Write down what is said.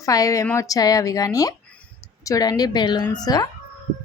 5 ఏమో వచ్చాయి అవి. కానీ చూడండి బెలూన్స్.